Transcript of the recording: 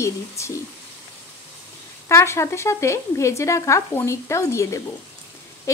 দিয়ে দিচ্ছি। তার সাথে সাথে ভেজে রাখা পনিরটাও দিয়ে দেব।